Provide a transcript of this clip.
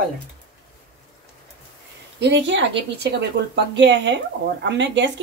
पलट। ये देखिए आगे पीछे का बिल्कुल पक गया है। और अब मैं गैस की